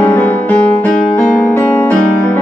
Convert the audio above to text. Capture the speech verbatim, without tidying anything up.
(no speech)